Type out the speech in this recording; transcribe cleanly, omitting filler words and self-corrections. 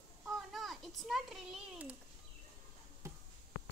Oh no, it's not relieving.